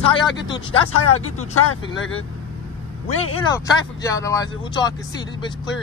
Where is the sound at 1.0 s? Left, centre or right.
Left.